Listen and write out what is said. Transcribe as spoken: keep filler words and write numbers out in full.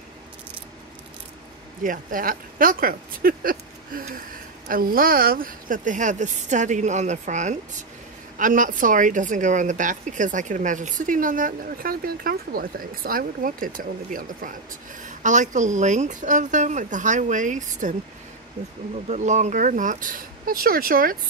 Yeah, that. Velcro. I love that they have the studding on the front. I'm not sorry it doesn't go around the back because I can imagine sitting on that and that would kind of be uncomfortable, I think. So I would want it to only be on the front. I like the length of them, like the high waist and a little bit longer, not, not short shorts.